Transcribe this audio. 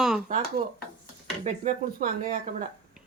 ಸಾಕು, ಬೆಟ್ಟ ಮೇಲೆ ಕುಣ್ಸ್ಕೊ, ಹಂಗೆ ಹಾಕಬೇಡ.